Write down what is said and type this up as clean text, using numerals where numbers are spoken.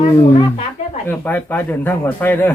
ม กลับได้บัด เออไปไปเดินทางปลอดภัยเด้อ